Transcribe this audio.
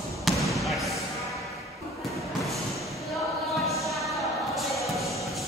Nice.